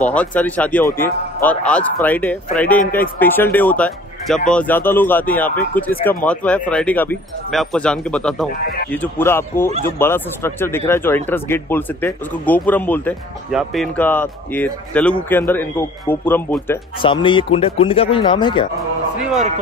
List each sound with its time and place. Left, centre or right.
0.0 s speech: centre